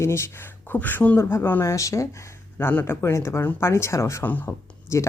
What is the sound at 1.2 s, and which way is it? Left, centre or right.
Speech, left.